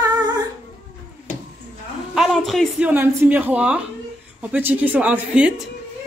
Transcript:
À l'entrée ici, on a un petit miroir. On peut checker son outfit.